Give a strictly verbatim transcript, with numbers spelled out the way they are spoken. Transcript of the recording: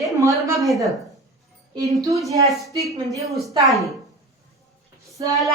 मर्मभेदक. इंथुझियास्टिक म्हणजे उत्साही. सल.